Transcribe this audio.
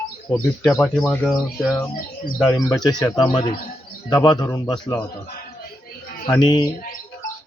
व बिबट्या पाठीमागं त्या डाळिंबाच्या शेतामध्ये दबा धरून बसला होता आणि.